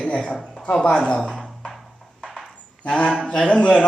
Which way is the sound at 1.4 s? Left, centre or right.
Centre.